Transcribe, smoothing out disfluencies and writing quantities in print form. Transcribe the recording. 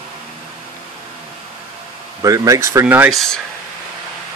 But it makes for nice